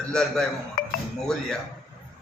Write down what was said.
Lalbhai Movaliya.